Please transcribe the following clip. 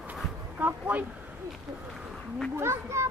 Какой? Не бойся.